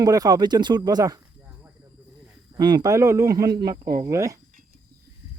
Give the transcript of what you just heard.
บ่ได้เข้าไปจนสุดบ่ซะ ไปโลดลุงมันมักออกเลย